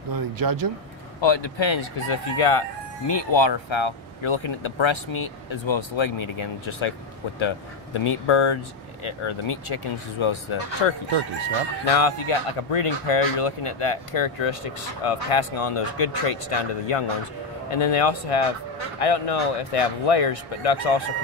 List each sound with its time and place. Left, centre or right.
0.1 s speech: right
1.2 s speech: left
3.1 s speech: left